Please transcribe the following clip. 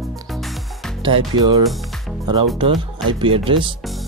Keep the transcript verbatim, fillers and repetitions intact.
Type your router I P address.